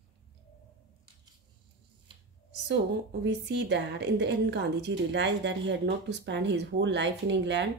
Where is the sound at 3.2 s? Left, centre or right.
Right.